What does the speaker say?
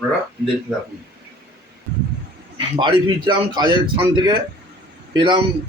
আপনারা দেখতে থাকুন। বাড়ি ফিরছিলাম কাজের স্থান থেকে, পেলাম।